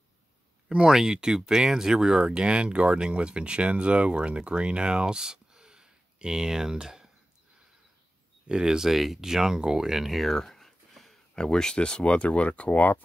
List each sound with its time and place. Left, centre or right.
0.7 s speech: centre
8.5 s speech: centre
10.3 s a sound: centre
11.3 s speech: centre